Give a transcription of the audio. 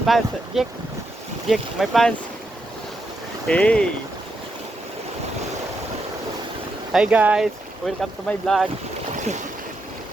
Pants, Jake. Jake, my pants. Hey. Hi guys, welcome to my vlog.